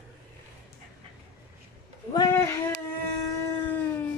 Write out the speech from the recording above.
Wow!